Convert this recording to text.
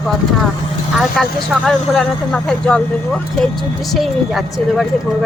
কথা। আর কালকে সকালে ভোলানাথের মাথায় জল দেবো, সেই উদ্দেশ্যেই আমি যাচ্ছি ওদের বাড়িতে ভোরবেলা।